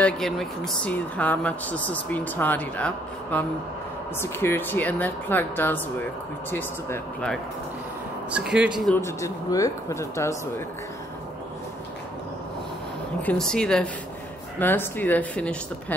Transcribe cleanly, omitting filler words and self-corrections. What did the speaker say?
Again, we can see how much this has been tidied up by the security, and that plug does work. We tested that plug. Security thought it didn't work, but it does work. You can see they've finished the